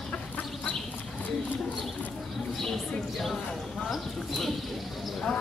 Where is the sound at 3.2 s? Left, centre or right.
Centre.